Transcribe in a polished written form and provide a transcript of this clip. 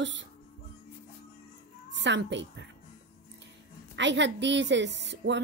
Sandpaper. I had this as